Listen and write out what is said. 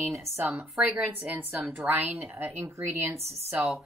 Some fragrance and some drying ingredients. So